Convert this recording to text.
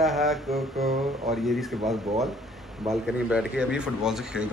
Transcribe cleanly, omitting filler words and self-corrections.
Cocoa. और ये भी इसके पास बॉल, बालकनी में बैठ के अभी फुटबॉल से खेल।